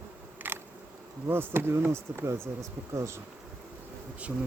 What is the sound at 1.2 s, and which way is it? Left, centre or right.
Speech, right.